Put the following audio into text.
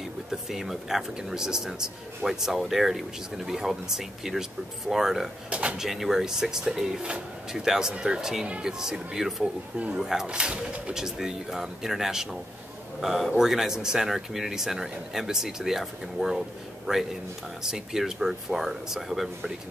With the theme of African Resistance, White Solidarity, which is going to be held in St. Petersburg, Florida, from January 6th to 8th, 2013. You get to see the beautiful Uhuru House, which is the international organizing center, community center, and embassy to the African world right in St. Petersburg, Florida. So I hope everybody can